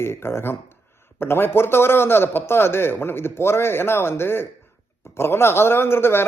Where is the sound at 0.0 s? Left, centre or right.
Left.